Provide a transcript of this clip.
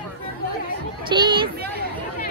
Cheese.